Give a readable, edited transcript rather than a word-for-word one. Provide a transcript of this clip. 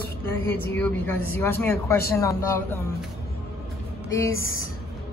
Dedicated to you because you asked me a question about these.